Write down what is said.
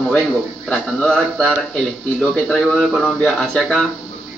Vengo tratando de adaptar el estilo que traigo de Colombia hacia acá.